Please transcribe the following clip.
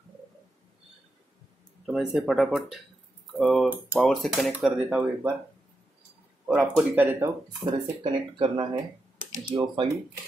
तो मैं इसे फटाफट पावर से कनेक्ट कर देता हूँ एक बार और आपको दिखा देता हूँ किस तरह से कनेक्ट करना है JioFi।